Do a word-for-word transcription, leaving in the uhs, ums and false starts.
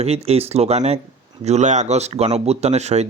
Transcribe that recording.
শহীদ এই স্লোগানে July August গণঅভ্যুত্থানের শহীদ।